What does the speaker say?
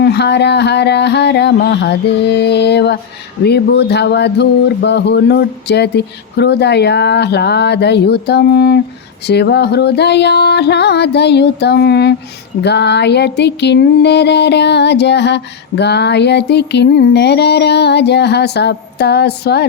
హర హర హర Mahadeva. విబుధవధూర్బహునృత్యతి హృదయాహ్లాదయుతం శివహృదయాహ్లాదయుతం. గాయతి కిన్నెరరాజః గాయతి కిన్నెరరాజః సప్తస్వర.